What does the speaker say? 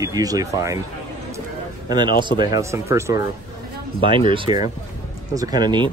You'd usually find. And then also they have some First Order binders here. Those are kind of neat.